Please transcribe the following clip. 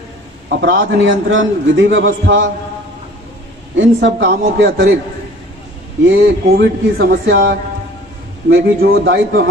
अपराध नियंत्रण, विधि व्यवस्था, इन सब कामों के अतिरिक्त ये कोविड की समस्या में भी जो दायित्व।